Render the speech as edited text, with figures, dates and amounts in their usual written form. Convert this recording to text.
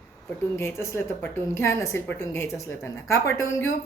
पटवून घ्यायचं असलं तर पटवून घ्या, नसेल पटवून घ्यायचं असलं तर नका पटवून घेऊ.